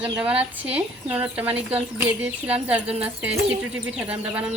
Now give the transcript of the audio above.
আমরা বানাচ্ছি ননদটা মানিকগঞ্জ বিয়ে দিয়েছিলাম, যার জন্য আজকে চিটুটি পিঠাটা আমরা বানানো।